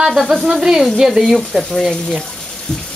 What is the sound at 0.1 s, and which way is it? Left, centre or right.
Speech, centre.